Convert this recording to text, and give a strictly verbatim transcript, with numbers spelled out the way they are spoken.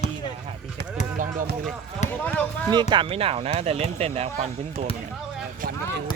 ที่มาหาที่เช็ดตัวลองดมดูดิ นี่อากาศไม่หนาวนะ แต่เล่นเสร็จแล้วควันขึ้นตัวเหมือนกัน ควันก็กู